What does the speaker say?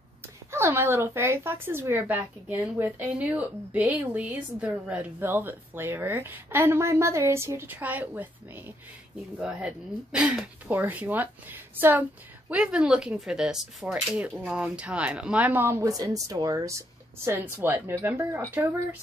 Hello, my little fairy foxes. We are back again with a new Baileys, the red velvet flavor, and my mother is here to try it with me. You can go ahead and pour if you want. So, we've been looking for this for a long time. My mom was in stores since, what, November, October?